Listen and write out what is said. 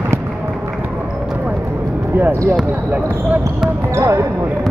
Yeah, here is like, yeah, it's.